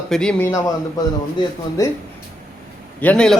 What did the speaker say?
பெரிய மீனாக வந்து பார்த்தீங்கன்னா வந்து எடுத்து வந்து எண்ணெயில்.